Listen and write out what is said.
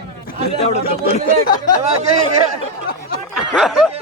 तेवढं.